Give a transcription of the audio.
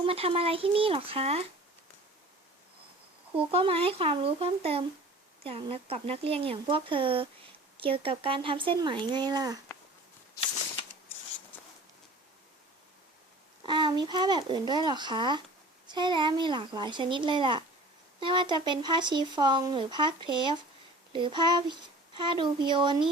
มาทำอะไรที่นี่หรอคะ ครูก็มาให้ความรู้เพิ่มเติม กับนักเรียนอย่างพวกเธอ เกี่ยวกับการทำเส้นไหมไงล่ะ อ้าวมีผ้าแบบอื่นด้วยเหรอคะ ใช่แล้วมีหลากหลายชนิดเลยล่ะ ไม่ว่าจะเป็นผ้าชีฟองหรือผ้าเครปหรือผ้าดูพิโอนี